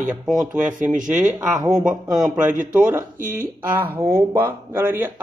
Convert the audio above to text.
.fmg, @amplaeditora e @galeria.